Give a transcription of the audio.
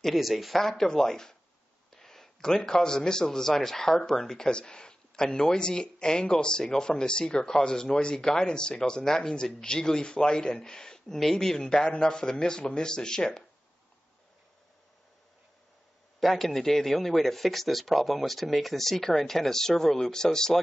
It is a fact of life. Glint causes a missile designer's heartburn because a noisy angle signal from the seeker causes noisy guidance signals, and that means a jiggly flight and maybe even bad enough for the missile to miss the ship. Back in the day, the only way to fix this problem was to make the seeker antenna servo loop so sluggish